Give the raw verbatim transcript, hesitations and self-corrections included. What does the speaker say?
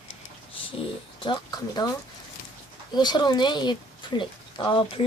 시작합니다. 이거 새로운 애, 얘 블랙. 아, 블랙.